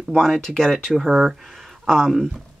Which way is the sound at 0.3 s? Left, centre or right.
Centre.